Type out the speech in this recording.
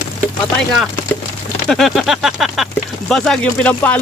Patay ka. Basag yung pinampalo.